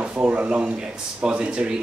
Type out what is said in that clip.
For a long expository.